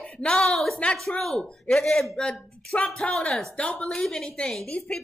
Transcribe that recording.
No, it's not true. Trump told us, don't believe anything. These people.